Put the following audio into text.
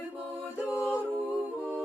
Подарував.